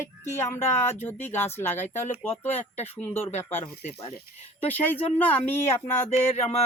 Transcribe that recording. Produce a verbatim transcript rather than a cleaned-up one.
কি আমরা যদি গাছ লাগাই তাহলে কত একটা সুন্দর ব্যাপার হতে পারে। তো সেই জন্য আমি আপনাদের আমার।